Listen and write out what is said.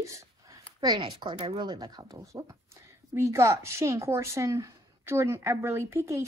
Very nice card. I really like how those look. We got Shane Corson, Jordan Eberle, PK